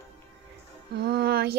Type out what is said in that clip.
Oh,